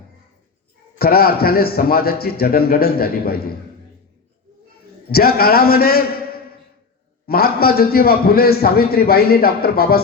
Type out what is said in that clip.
खऱ्या अर्थाने समाजाची जडणघडण झाली पाहिजे. ज्या काळामध्ये महात्मा ज्योतिबा फुले, सावित्रीबाईंनी, डॉक्टर बाबा.